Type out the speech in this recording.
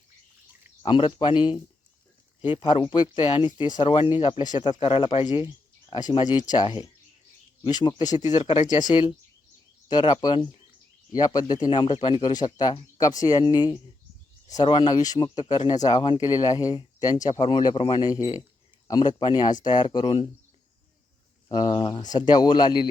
अमृतपाणी हे फार उपयुक्त आहे आणि ते सर्वांनीच आपल्या शेतात करायला पाहिजे अशी माझी इच्छा आहे. विषमुक्त शेती जर करायची असेल तर आपण या पद्धतीने अमृतपाणी करू शकता. कापसे यांनी सर्वांना विषमुक्त करण्याचं आवाहन केलेलं आहे. त्यांच्या फॉर्म्युल्याप्रमाणे हे अमृतपाणी आज तयार करून सध्या ओल आलेली.